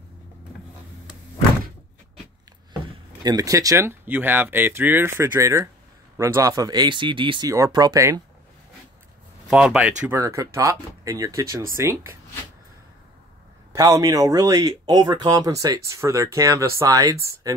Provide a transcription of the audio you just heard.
In the kitchen, you have a three-way refrigerator, runs off of AC, DC, or propane, followed by a two-burner cooktop and your kitchen sink. Palomino really overcompensates for their canvas sides and